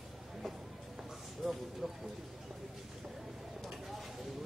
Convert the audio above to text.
Però purtroppo.